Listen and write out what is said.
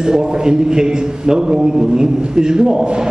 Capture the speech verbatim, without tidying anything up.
Offer indicates no wrongdoing is wrong.